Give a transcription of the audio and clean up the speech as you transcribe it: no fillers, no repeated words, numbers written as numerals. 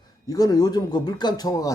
이거는 요즘 그 물감 청화가.